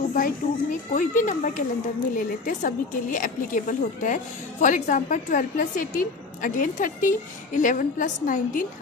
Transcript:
2 by 2 में कोई भी नंबर कैलेंडर में ले लेते हैं, सभी के लिए एप्लीकेबल होता है। For example 12 plus 18 again 30, 11 plus 19।